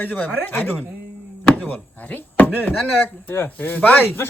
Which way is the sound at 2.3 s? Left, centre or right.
Left.